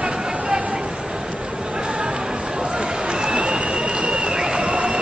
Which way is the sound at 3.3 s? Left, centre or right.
Right.